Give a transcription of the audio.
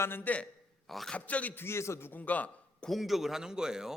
하는데 갑자기 뒤에서 누군가 공격을 하는 거예요.